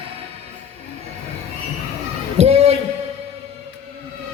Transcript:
2।